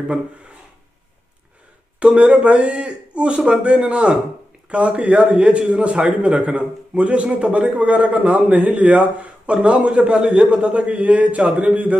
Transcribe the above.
तो मेरे भाई उस बंदे ने ना कहा कि यार ये चीज़ ना साइड में रखना। मुझे उसने तबर्रुक वगैरह का नाम नहीं लिया और ना मुझे पहले ये पता था कि ये चादरें भी इधर।